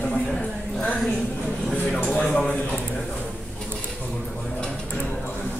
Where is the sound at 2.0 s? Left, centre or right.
Left.